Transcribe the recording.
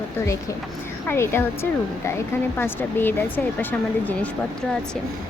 রেখে। আর এটা হচ্ছে রুমটা, এখানে 5টা বেড আছে, এপাশে আমাদের জিনিসপত্র আছে।